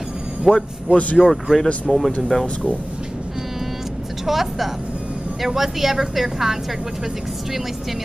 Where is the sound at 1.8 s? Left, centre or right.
Centre.